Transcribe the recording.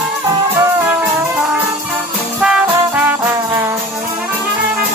(no speech)